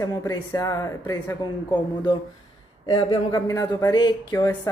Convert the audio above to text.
Siamo presa con comodo. Abbiamo camminato parecchio, è